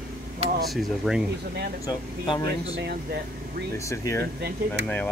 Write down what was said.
See the ring. So thumb rings, they sit here, and then they allow